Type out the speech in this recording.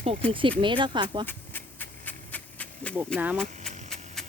6 ถึง 10 เมตรแล้วค่ะว่า ระบบน้ำอะ